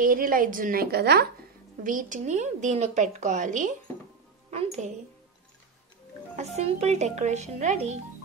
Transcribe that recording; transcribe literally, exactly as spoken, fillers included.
ఫేరీ lights ఉన్నాయి కదా, వీటిని దీనిలోకి పెట్టుకోవాలి. అంతే, ఆ simple decoration ready.